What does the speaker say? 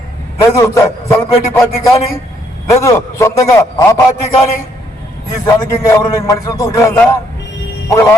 లేదు celebrity party కానీ, లేదు సొంతంగా ఆ పార్టీ కానీ, ఈ స్థానికంగా ఎవరు నీకు మనుషులు దొరకలేదా? ఒక.